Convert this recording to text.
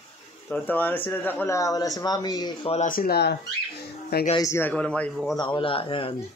Tuwan-tuwa na sila nakawala. Wala si Mami. Wala sila. Yan guys, ginagawa ng mga ibon ko nakawala. Yan.